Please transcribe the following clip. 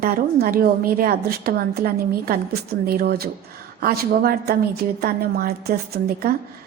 మరియు మీరే అదృష్టవంతులని మీకు అనిపిస్తుంది ఈరోజు. ఆ శుభవార్త మీ జీవితాన్ని మార్చేస్తుంది.